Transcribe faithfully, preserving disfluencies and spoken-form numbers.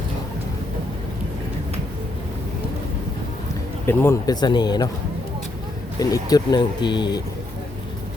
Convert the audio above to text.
เป็นมนต์เป็นเสน่ห์เนาะ เป็นอีกจุดหนึ่งที่